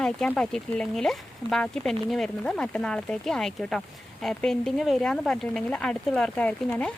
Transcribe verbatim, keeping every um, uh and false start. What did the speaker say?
അയക്കാൻ പറ്റിയിട്ടില്ലെങ്കിൽ ബാക്കി പെൻഡിങ് വരുന്നത് മറ്റന്നാളത്തേക്ക് അയക്കും കേട്ടോ. പെൻഡിങ് വരിക എന്ന് പറഞ്ഞിട്ടുണ്ടെങ്കിൽ അടുത്തുള്ളവർക്കായിരിക്കും ഞാൻ.